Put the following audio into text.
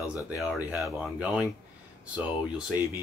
that they already have ongoing. So you'll save